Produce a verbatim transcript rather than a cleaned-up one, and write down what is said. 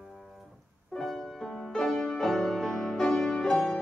(no speech)